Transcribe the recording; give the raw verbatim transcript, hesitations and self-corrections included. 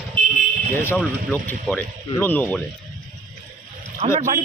যে সব লোক ঠিক করে লোন দেবো বলে। আপনার বাড়ি।